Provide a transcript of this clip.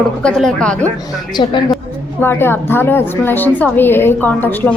పొడుపు కథలే కాదు, చెప్పాను కదా, వాటి అర్థాలు, ఎక్స్ప్లెనేషన్స్, అవి ఏ కాంటెక్స్ట్లో.